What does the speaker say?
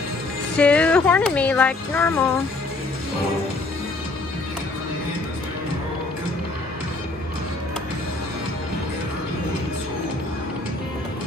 Sue horning me like normal.